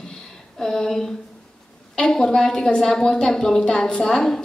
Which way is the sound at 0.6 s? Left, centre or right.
Centre.